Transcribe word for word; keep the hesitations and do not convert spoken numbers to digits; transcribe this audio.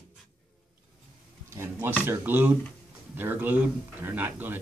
And once they're glued, they're glued. They're not gonna